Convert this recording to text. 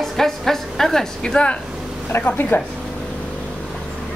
Guys, guys, ayo guys, kita recording guys.